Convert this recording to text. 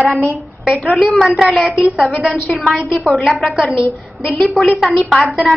Petroleum मंत्रालयातील संवेदनशील माहिती फोडल्याप्रकरणी दिल्ली पोलिसांनी 5 जणांना.